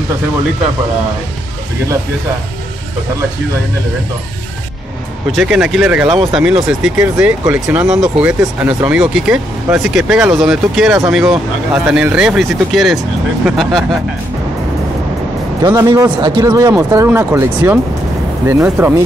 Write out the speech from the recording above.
Hacer bolita para conseguir la pieza, pasarla chido ahí en el evento. Pues chequen, aquí le regalamos también los stickers de Coleccionando Ando Juguetes a nuestro amigo Quique. Ahora sí que pégalos donde tú quieras, amigo. Hasta en el refri si tú quieres. ¿Qué onda, amigos? Aquí les voy a mostrar una colección de nuestro amigo.